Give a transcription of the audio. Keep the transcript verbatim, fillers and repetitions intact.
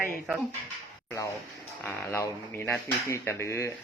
เราอ่าเรามีหน้าที่ที่จะรื้อ